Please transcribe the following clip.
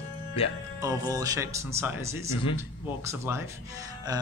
Yeah. Of all shapes and sizes and walks of life.